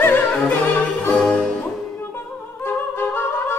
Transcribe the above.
Voglio.